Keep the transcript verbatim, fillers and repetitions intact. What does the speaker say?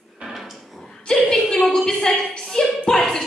Терпеть не могу писать, все пальцы.